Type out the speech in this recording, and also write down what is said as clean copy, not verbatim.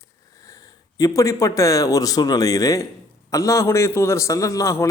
இப்படிப்பட்ட ஒரு சூழ்நிலையிலே அல்லாஹுடைய தூதர் ஸல்லல்லாஹு.